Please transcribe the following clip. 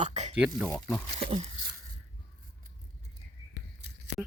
เจ็ดดอกเนาะ